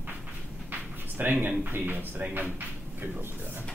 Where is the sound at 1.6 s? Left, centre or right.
Right.